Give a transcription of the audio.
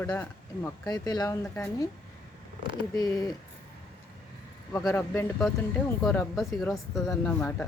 కూడా ఈ మొక్క అయితే ఇలా ఉంది, కానీ ఇది ఒక రబ్బ ఎండిపోతుంటే ఇంకో రబ్బ చిగురు వస్తుంది అన్నమాట.